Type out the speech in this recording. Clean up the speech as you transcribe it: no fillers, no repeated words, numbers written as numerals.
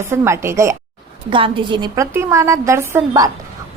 દર્શન માટે ગયા. ગાંધીજીની પ્રતિમાના દર્શન બાદ.